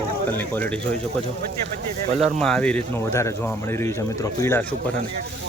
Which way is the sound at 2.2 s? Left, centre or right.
Centre.